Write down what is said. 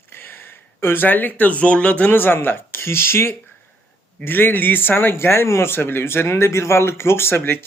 Özellikle zorladığınız anda kişi dile lisana gelmiyorsa bile, üzerinde bir varlık yoksa bile.